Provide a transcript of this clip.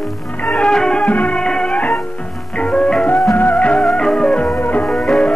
(no speech)